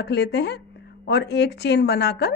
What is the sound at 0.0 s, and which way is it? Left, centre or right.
Speech, left.